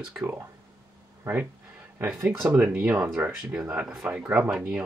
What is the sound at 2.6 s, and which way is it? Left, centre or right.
Speech, centre.